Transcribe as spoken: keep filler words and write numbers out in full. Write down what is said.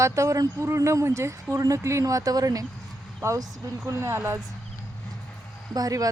वातावरण पूर्ण म्हणजे पूर्ण क्लीन वातावरण आहे. पाऊस बिलकुल नाही आला आज. भारी.